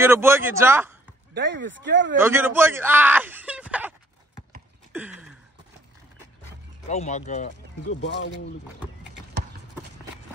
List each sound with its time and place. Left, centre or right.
0.0 s speech: centre
1.3 s speech: right
2.1 s speech: centre
6.9 s speech: centre
7.9 s speech: left